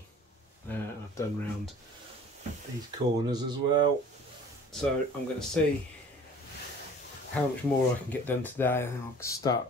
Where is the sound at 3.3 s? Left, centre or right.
Centre.